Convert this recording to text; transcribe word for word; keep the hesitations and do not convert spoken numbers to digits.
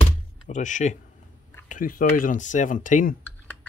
What is she? two thousand seventeen.